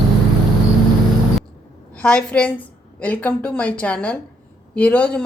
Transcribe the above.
Hi friends, welcome to my channel. ఈరోజు.